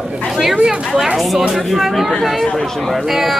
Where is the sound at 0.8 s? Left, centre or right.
Centre.